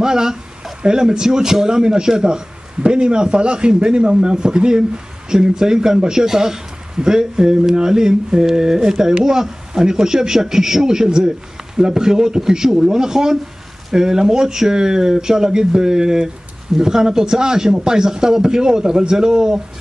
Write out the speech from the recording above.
מלמעלה, אלא מציאות שעולה מן השטח, בין אם מהפלאחים, בין אם מהמפקדים שנמצאים כאן בשטח ומנהלים את האירוע. אני חושב שהקישור של זה לבחירות הוא קישור לא נכון, למרות שאפשר להגיד במבחן התוצאה שמפא"י זכתה בבחירות, אבל זה לא.